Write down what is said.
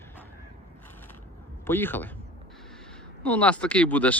Поїхали. Ну, у нас такий буде.